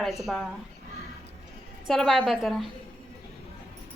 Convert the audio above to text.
काढायचं बाळा. चला, बाय बाय करा.